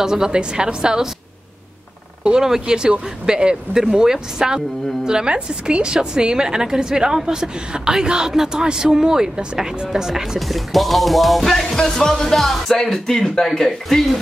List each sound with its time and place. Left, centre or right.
0.0 s speech: centre
2.2 s speech: centre